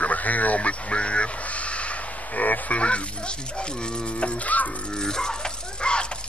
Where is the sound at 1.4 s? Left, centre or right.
Left.